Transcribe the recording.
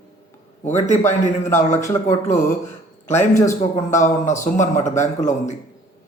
1.84 లక్షల కోట్లు క్లెయిమ్ చేసుకోకుండా ఉన్న సొమ్ము అనమాట బ్యాంకుల్లో ఉంది.